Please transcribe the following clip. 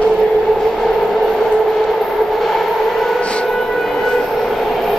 (no speech)